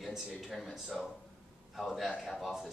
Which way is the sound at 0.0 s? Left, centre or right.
Centre.